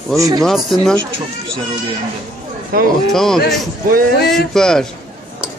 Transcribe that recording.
Oğlum ne yaptın lan? Çok güzel oluyor hem de. Tamam. Oh, tamam. Süper.